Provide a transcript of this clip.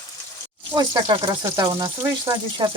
Ось така красота у нас вийшла, дівчата.